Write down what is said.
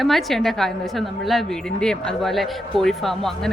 ചെയ്യേണ്ട കാര്യം എന്ന് വെച്ചാൽ നമ്മളെ വീടിന്റെയും അതുപോലെ കോഴി ഫാമോ അങ്ങനെ.